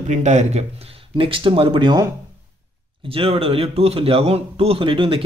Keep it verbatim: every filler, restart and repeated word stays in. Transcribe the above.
Print ஆகிருக்கு. Next மறுபடியும் ஜேவோட value two சொல்லி ஆகும். டூ சொல்லிவிட்டு இந்த.